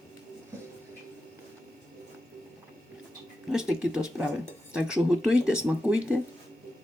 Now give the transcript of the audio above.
Ось такі то справи. Так що готуйте, смакуйте.